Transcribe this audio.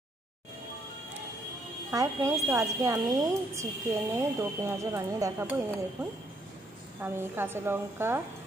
Hi friends, তো আজকে আমি চিকেনে দো পেঁয়াজা বানিয়ে দেখাবো। এই দেখুন, আমি কাঁচা লঙ্কা,